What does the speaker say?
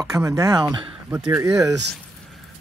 Coming down, but there is.